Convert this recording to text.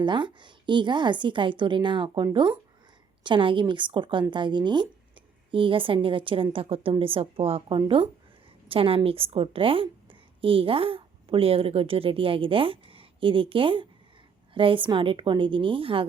ಈಗ ಹಸಿ ಕಾಯಿ ತುರಿನ ಹಾಕ್ಕೊಂಡು ಚೆನ್ನಾಗಿ ಮಿಕ್ಸ್ ಕೊಟ್ಕೊತಾ ಇದ್ದೀನಿ. ಈಗ ಸಣ್ಣಗೆ ಹಚ್ಚಿರೋಂಥ ಕೊತ್ತಂಬರಿ ಸೊಪ್ಪು ಹಾಕ್ಕೊಂಡು ಚೆನ್ನಾಗಿ ಮಿಕ್ಸ್ ಕೊಟ್ಟರೆ ಈಗ ಪುಳಿಯೋಗರೆ ಗೊಜ್ಜು ರೆಡಿಯಾಗಿದೆ. ಇದಕ್ಕೆ ರೈಸ್ ಮಾಡಿಟ್ಕೊಂಡಿದ್ದೀನಿ. ಹಾಗಾಗಿ.